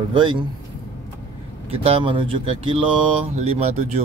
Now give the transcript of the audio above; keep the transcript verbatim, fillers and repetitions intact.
Going. Kita menuju ke kilo lima puluh tujuh.